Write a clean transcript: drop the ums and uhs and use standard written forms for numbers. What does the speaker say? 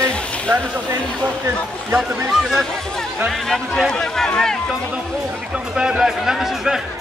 Lemmens als enige bocht in. Die had de meeste rest. Lemmens in. En die kan er dan volgen, die kan erbij blijven. Lemmens is weg.